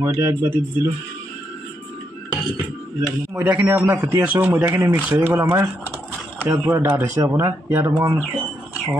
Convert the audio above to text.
ময়দা এক বাতি দিলোঁ। ময়দাখিনি আপোনাৰ ঘুটি আছোঁ। ময়দাখিনি মিক্স হৈ গ'ল আমাৰ। ইয়াত পূৰা ডাঠ হৈছে আপোনাৰ। ইয়াত অকণমান।